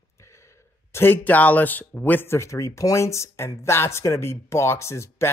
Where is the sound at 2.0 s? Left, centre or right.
Left.